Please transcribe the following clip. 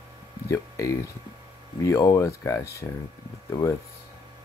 You always gotta share it with.